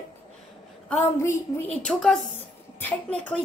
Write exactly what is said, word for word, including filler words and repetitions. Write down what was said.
Um, we, we it took us technically.